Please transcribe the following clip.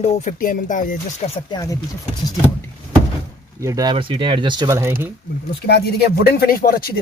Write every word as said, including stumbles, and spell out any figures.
Fifty M M तक adjust कर सकते हैं आगे पीछे सिक्सटी फोर्टी। ये ड्राइवर सीटें एडजस्टेबल हैं ही। बिल्कुल। उसके बाद ये देखिए वुडन फिनिश बहुत अच्छी।